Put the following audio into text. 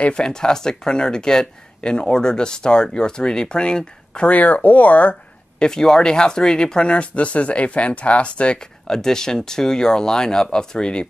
a fantastic printer to get in order to start your 3D printing career, or if you already have 3D printers, this is a fantastic addition to your lineup of 3D